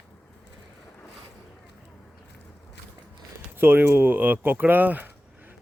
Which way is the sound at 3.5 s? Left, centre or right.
Right.